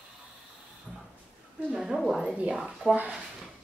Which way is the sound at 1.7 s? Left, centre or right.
Centre.